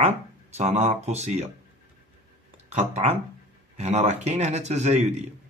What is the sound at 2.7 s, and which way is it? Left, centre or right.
A man's voice, right.